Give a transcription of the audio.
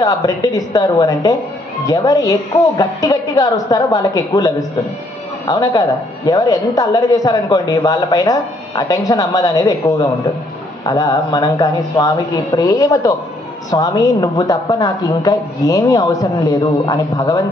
ఆ బ్రెడ్ని ఇస్తారు అని అంటే ఎవరు ఎక్కువ గట్టి గట్టిగా అరుస్తారో వాళ్ళకి ఎక్కువ లభిస్తుంది. అవునా కదా? ఎవరు ఎంత అల్లరి చేశారనుకోండి వాళ్ళపైన అటెన్షన్ అమ్మది అనేది ఎక్కువగా ఉంటుంది. అలా మనం కానీ స్వామికి ప్రేమతో, స్వామి నువ్వు తప్ప నాకు ఇంకా ఏమీ అవసరం లేదు అని భగవంతుడు.